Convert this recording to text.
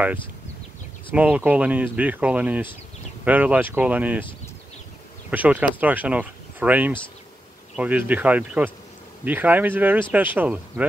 Small colonies, big colonies, very large colonies. We showed construction of frames of this beehive because beehive is very special.